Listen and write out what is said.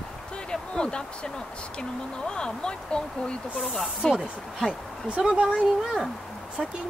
トイレもダンプ式のものはもう一本こういうところが。そうです。はい。その場合には、先。